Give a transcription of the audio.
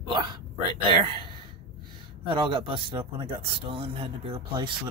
Right there. That all got busted up when it got stolen, had to be replaced.